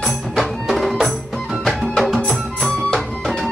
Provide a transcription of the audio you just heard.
(no speech)